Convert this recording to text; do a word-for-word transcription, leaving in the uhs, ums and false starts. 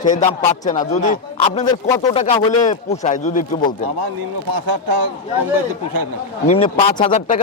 সেই দাম পাচ্ছে না। যদি আপনাদের কত টাকা হলে পোষায়, যদি একটু বলতেন? আমার নিম্ন পাঁচ হাজার টাকা কম বেশি পোষায় না। নিম্নে পাঁচ হাজার টাকা।